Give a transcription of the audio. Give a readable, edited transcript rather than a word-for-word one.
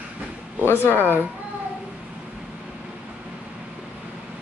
What's wrong?